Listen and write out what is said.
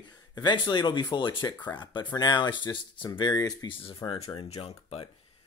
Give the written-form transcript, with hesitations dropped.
Eventually it'll be full of chick crap, but for now it's just some various pieces of furniture and junk. But